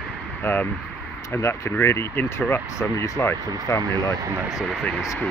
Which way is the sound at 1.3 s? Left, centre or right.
Left.